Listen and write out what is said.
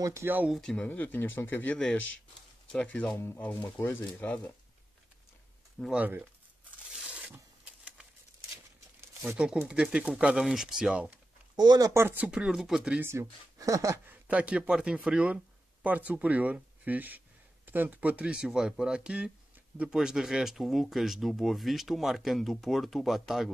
Aqui à última, mas eu tinha a impressão que havia 10. Será que fiz alguma coisa errada? Vamos lá ver. Ou então como que devo ter colocado ali um especial. Olha a parte superior do Patrício. Está aqui a parte inferior, parte superior. Fixe. Portanto, Patrício vai para aqui. Depois de resto, o Lucas do Boa Vista, o Marcano do Porto, o Batago.